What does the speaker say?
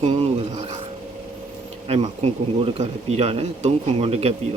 ခွန်လို့ကစားတာ။အဲ့မှာခွန်ခွန်ကိုတကလည်းပြီးရတယ်3ခွန်ခွန်တကက်ပြီး။